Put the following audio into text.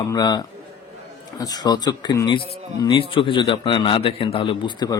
আমরা স্বচক্ষে নিজ নিজ চোখে যদি আপনারা না দেখেন তাহলে বুঝতে পারবেন।